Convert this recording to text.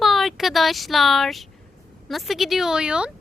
Arkadaşlar. Nasıl gidiyor oyun?